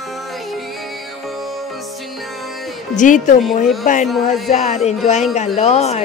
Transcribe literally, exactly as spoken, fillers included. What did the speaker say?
Ji, तो Mohibba and Muhazza are enjoying a lot.